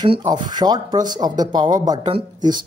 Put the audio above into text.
Of short press of the power button is